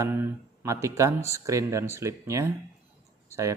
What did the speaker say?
Matikan screen dan sleepnya. Saya